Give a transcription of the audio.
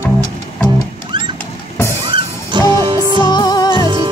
Oh,